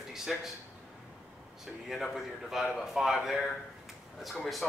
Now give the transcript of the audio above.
56. So you end up with your divided by 5 there. That's going to be